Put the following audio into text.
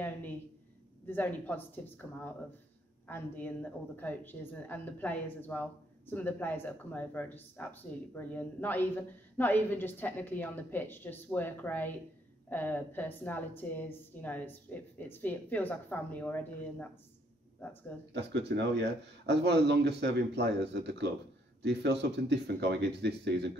There's only positives come out of Andy and all the coaches and the players as well. Some of the players that have come over are just absolutely brilliant. Not even just technically on the pitch, just work rate, personalities. You know, it feels like a family already, and that's good. That's good to know, yeah. As one of the longest serving players at the club, do you feel something different going into this season?